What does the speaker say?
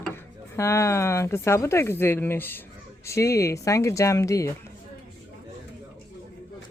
Ha, kısa bu da güzelmiş. Şey, sanki cam değil.